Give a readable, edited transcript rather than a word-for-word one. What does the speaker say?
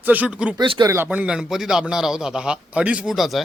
Shoot Kripesh करेल. आपण गणपती दाबणार आहोत आता. हा 2.5 फुटाचा आहे.